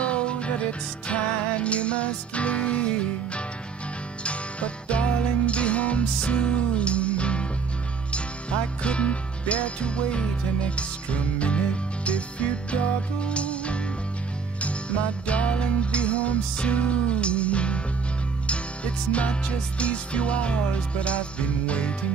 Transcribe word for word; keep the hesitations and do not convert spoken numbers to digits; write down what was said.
That it's time you must leave, but darling, be home soon. I couldn't bear to wait an extra minute if you dawdle. My darling, be home soon. It's not just these few hours, but I've been waiting.